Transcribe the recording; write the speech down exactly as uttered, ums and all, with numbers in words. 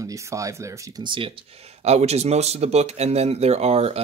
Seventy-five there, if you can see it, uh, which is most of the book, and then there are uh,